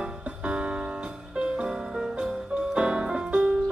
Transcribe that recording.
(no speech)